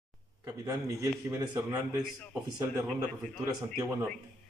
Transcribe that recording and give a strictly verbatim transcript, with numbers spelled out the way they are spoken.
Capitán Miguel Jiménez Hernández, oficial de ronda Prefectura Santiago Norte.